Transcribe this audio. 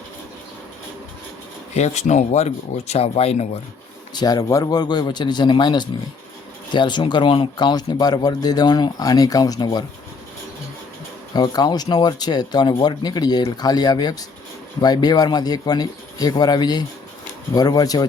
એક્સનો વર્ગ ઓછા વાયનો વર્ગ. જ્યારે વર્ગ વર્ગ હોય, વચ્ચે નિશાની માઇનસની હોય, ત્યારે શું કરવાનું? કૌંસની બહાર વર્ગ દઈ દેવાનો, આને કૌંસનો વર્ગ. હવે કૌંસનો વર્ગ છે તો આને વર્ગ નીકળી જાય એટલે ખાલી આવે એક્સ. વાય બે વારમાંથી એક વાર આવી જાય. વર્ગ વર્ગ છે.